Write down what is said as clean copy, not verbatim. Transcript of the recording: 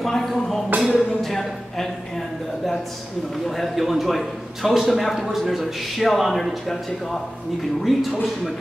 Pinecone home, leave it at room temp, and that's, you know, you'll enjoy it. Toast them afterwards, and there's a shell on there that you got to take off, and you can re-toast them.